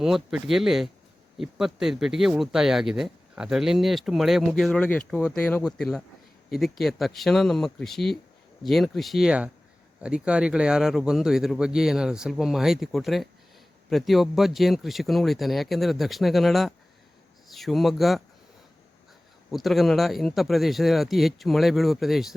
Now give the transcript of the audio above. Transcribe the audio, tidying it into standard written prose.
30 ಪೆಟ್ಟಿಗೆಯಲ್ಲಿ 25 ಪೆಟ್ಟಿಗೆ ಉಳಿತಾಯ ಆಗಿದೆ. ಅದರಲ್ಲಿ ಇನ್ನೂ ಎಷ್ಟು ಮಳೆ ಮುಗಿಯೋದ್ರೊಳಗೆ ಎಷ್ಟು ಹೋಗುತ್ತೆ ಏನೋ ಗೊತ್ತಿಲ್ಲ. ಇದಕ್ಕೆ ತಕ್ಷಣ ನಮ್ಮ ಜೇನು ಕೃಷಿಯ ಅಧಿಕಾರಿಗಳು ಯಾರು ಬಂದು ಇದ್ರ ಬಗ್ಗೆ ಏನಾದ್ರು ಸ್ವಲ್ಪ ಮಾಹಿತಿ ಕೊಟ್ಟರೆ ಪ್ರತಿಯೊಬ್ಬ ಜೇನು ಕೃಷಿಕನೂ ಉಳಿತಾನೆ. ಯಾಕೆಂದರೆ ದಕ್ಷಿಣ ಕನ್ನಡ, ಶಿವಮೊಗ್ಗ, ಉತ್ತರ ಕನ್ನಡ ಇಂಥ ಪ್ರದೇಶದಲ್ಲಿ ಅತಿ ಹೆಚ್ಚು ಮಳೆ ಬೀಳುವ ಪ್ರದೇಶ.